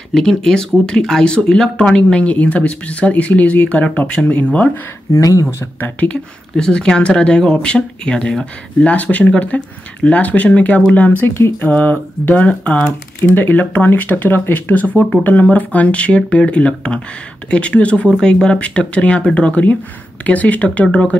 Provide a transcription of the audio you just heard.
लेकिन SO3 iso electronic नहीं है इन सब स्पीसीज का, इसीलिए ये करेक्ट ऑप्शन में इन्वॉल्व नहीं हो सकता है, ठीक है। तो इससे क्या आंसर आ जाएगा, ऑप्शन ए आ जाएगा। लास्ट क्वेश्चन करते हैं। लास्ट क्वेश्चन में क्या बोला हमसे कि in the electronic structure of H2SO4 total number of unshared paired electron। तो H2SO4 का एक बार आप स्ट्रक्चर यहाँ पे ड्रॉ करिए, तो कैसे स्ट्रक्चर ड्रॉ।